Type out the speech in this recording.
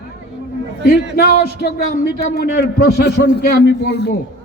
ইটনা অষ্টগ্রাম মিঠামইনের প্রশাসনকে আমি বলবো,